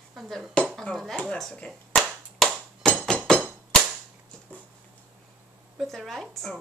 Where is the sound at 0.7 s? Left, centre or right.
Centre.